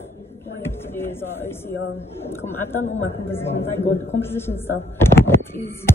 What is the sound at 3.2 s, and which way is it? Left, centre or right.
Speech, centre.